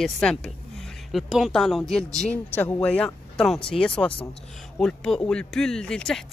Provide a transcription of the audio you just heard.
Simple. ال pantalon ديال الجين حتى هويا 30، هي 60، وال pull ديال تحت.